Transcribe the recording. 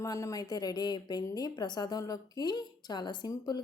అన్నం అయితే రెడీ అయిపోయింది. ప్రసాదంలోకి చాలా సింపుల్.